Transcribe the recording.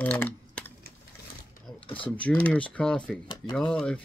Some Junior's coffee. Y'all, if